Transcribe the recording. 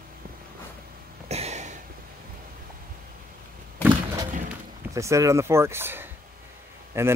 So I set it on the forks, and then